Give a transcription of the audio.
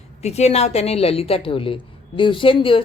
तिचे नाव त्याने ललिता ठेवले. दिवसेंदिवस.